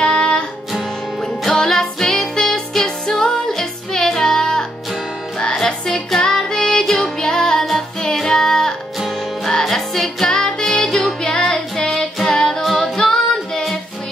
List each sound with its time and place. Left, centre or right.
0.0 s music: left
1.4 s music: centre
12.3 s child singing: centre
12.7 s female singing: centre